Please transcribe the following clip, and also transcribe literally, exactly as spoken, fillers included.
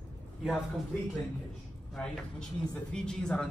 You have complete linkage, right? Which means the three genes are on.